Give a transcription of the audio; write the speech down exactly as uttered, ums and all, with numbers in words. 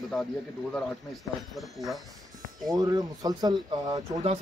बता दिया कि दो हज़ार आठ में इसका अर्थ वर्क हुआ और मुसलसल चौदह।